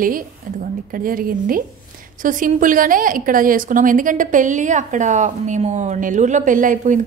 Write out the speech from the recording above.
అదిగోండి ఇక్కడ జరిగింది. సో సింపుల్గానే ఇక్కడ చేసుకున్నాం, ఎందుకంటే పెళ్ళి అక్కడ మేము నెల్లూరులో పెళ్ళి అయిపోయింది.